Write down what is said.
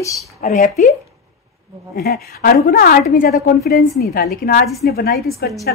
अरे हैप्पी। आरू को ना आर्ट में ज्यादा कॉन्फिडेंस नहीं था, लेकिन आज इसने बनाई तो इसको अच्छा।